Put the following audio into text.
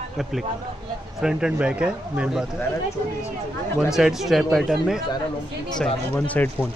Applique work front and back है, main बात है। One side strap pattern में, side one side.